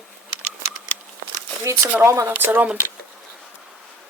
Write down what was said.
Дивіться на Романа, це Роман.